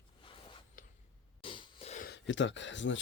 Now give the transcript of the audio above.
І так, значить.